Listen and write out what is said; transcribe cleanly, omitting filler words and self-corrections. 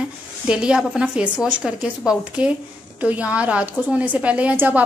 Daily आप अपना face wash करके सुबह उठ के, तो यहाँ रात को सोने से पहले या जब आप।